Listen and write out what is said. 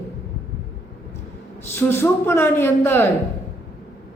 સુષુપણાની અંદર.